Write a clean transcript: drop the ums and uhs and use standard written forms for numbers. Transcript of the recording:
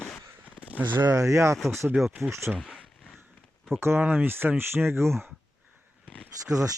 Że ja to sobie odpuszczam. Po kolana miejscami śniegu. Wszystko.